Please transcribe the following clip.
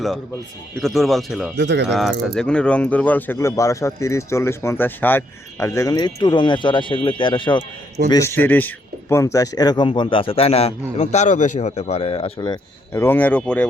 দুর্বল ছিল। একটু দুর্বল ছিল। আচ্ছা, যেগুলি রং দুর্বল সেগুলো 1230, 40, 50, 60, আর যেগুলি একটু রঙে চড়া সেগুলো 1320, 30, 50 এরকম পর্যন্ত আছে, তাই না? এবং তারও বেশি হতে পারে আসলে রঙের উপরে।